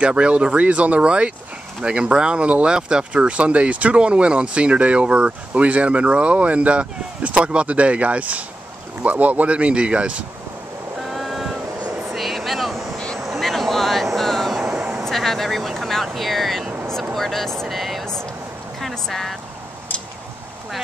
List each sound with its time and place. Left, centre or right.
0.0 s speech: right
11.0 s vehicle: centre
12.9 s a sound: centre
13.2 s vehicle: centre
17.1 s speech: centre
18.8 s a sound: centre